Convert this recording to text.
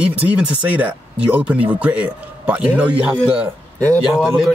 Even to say that you openly regret it, but you know you have to. Yeah, bro, I regret